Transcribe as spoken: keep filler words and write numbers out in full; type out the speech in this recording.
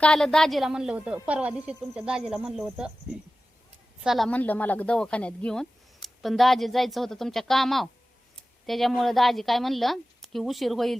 काल दाजीला म्हणलं होतं, परवा दिवशी तुमच्या दाजीला म्हणलं होतं, चला म्हणलं मला दवाखान्यात घेऊन, पण दाजी जायचं होतं तुमच्या कामाव, त्याच्यामुळं दाजी काय म्हणलं की उशीर होईल.